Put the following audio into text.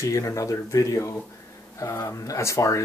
See in another video as far